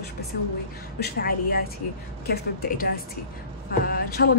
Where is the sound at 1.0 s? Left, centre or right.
Left.